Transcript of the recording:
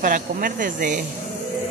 Para comer desde.